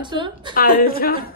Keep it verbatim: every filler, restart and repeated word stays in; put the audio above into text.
Alter.